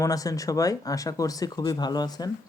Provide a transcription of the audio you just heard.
কেমন আছেন সবাই? আশা করছি খুবই ভালো আছেন।